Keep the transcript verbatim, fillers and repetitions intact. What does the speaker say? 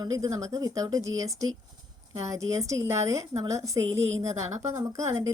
ഇത് നമുക്ക് without G S T G S T ഇല്ലാതെ നമ്മൾ സെയിൽ ചെയ്യുന്നതാണ്. അപ്പോൾ നമുക്ക് അതിന്റെ.